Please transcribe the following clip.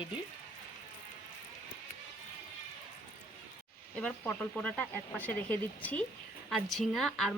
Ready. এবার পটল পোড়াটা এক পাশে রেখে দিচ্ছি, আর ঝিঙা আর